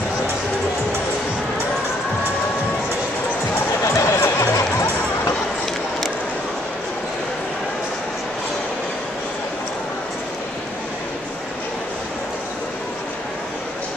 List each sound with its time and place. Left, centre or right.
3.9 s music: left